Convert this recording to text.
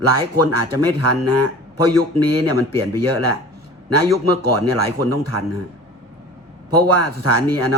หลายคนอาจจะไม่ทันนะฮะเพราะยุคนี้เนี่ยมันเปลี่ยนไปเยอะแล้ว นะยุคเมื่อก่อนเนี่ยหลายคนต้องทันนะฮะ เพราะว่าสถานีอนา